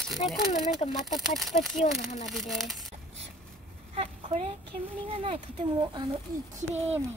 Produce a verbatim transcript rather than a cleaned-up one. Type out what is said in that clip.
はい、今度なんかまたパチパチような花火です。はい、これ煙がないとてもあのいい綺麗な。